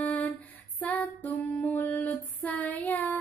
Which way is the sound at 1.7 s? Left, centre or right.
Left.